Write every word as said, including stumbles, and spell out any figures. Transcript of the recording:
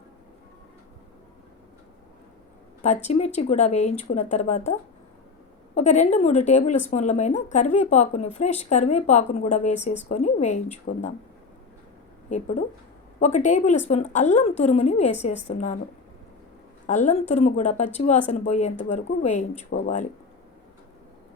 పచ్చిమిర్చి కూడా వేయించుకున్న తర్వాత ఒక రెండు మూడు టేబుల్ స్పూన్లమైన కరివేపాకుని, ఫ్రెష్ కరివేపాకును కూడా వేసేసుకొని వేయించుకుందాం. ఇప్పుడు ఒక టేబుల్ స్పూన్ అల్లం తురుముని వేసేస్తున్నాను. అల్లం తురుము కూడా పచ్చివాసన పోయేంత వరకు వేయించుకోవాలి.